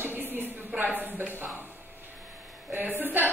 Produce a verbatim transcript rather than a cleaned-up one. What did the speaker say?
Тісній співпраці з батьками. Система.